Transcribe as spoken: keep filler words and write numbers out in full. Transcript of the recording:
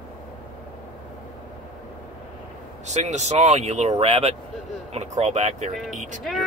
Sing the song, you little rabbit. I'm gonna crawl back there and eat your